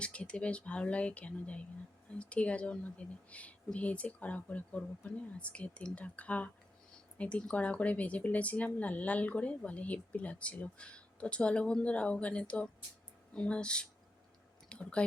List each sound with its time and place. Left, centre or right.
0.0 s speech: centre